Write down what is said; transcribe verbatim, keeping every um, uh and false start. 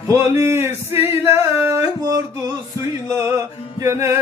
Polisiyle ordusuyla gene.